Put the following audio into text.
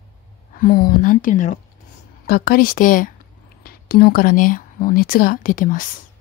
もう、なんて言うんだろう。がっかりして、昨日からね、もう熱が出てます。